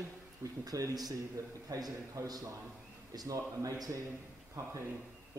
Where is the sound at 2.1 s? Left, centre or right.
Right.